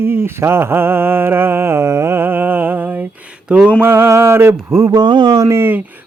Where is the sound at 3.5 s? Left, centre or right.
Right.